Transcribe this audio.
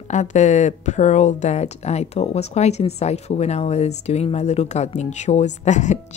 Other pearl that I thought was quite insightful when I was doing my little gardening chores that